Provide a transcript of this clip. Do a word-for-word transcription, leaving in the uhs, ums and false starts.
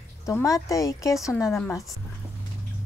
Tomate y queso nada más.